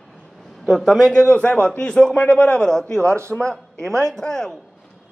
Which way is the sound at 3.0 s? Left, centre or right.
Right.